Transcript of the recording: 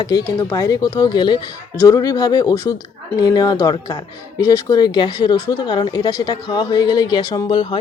থাকেই, কিন্তু বাইরে কোথাও গেলে জরুরিভাবে ওষুধ নিয়ে নেওয়া দরকার, বিশেষ করে গ্যাসের ওষুধ, কারণ এটা সেটা খাওয়া হয়ে গেলে গ্যাস অম্বল হয়।